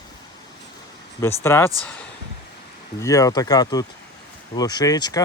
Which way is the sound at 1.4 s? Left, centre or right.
Centre.